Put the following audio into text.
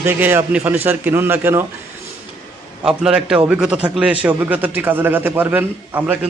থেকে আপনি ফার্নিচার কিনুন না কেন, আপনার একটা অভিজ্ঞতা থাকলে সে অভিজ্ঞতাটি কাজে লাগাতে পারবেন। আমরা কিন্তু।